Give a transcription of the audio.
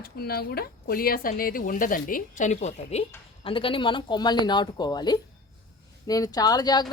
కూడా కొలియాస్ అనేది ఉండదండి, చనిపోతుంది. అందుకని మనం కొమ్మల్ని నాటుకోవాలి. నేను చాలా జాగ్రత్త.